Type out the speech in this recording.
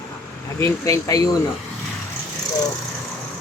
Naging 31. So,